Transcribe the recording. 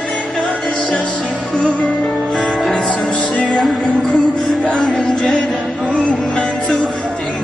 美好的小幸福，爱总是让人哭，让人觉得不满足。